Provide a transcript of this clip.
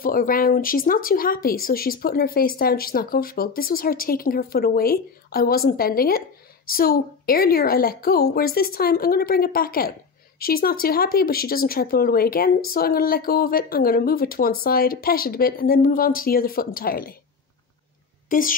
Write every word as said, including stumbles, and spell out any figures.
Foot around. She's not too happy, so she's putting her face down, she's not comfortable. This was her taking her foot away. I wasn't bending it. So earlier I let go, whereas this time I'm gonna bring it back out. She's not too happy, but she doesn't try to pull it away again, so I'm gonna let go of it. I'm gonna move it to one side, pet it a bit, and then move on to the other foot entirely. This